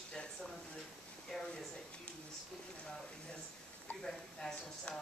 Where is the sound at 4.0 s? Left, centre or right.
Centre.